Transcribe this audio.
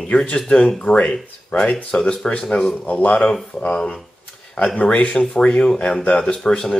You're just doing great, right? So this person has a lot of admiration for you, and this person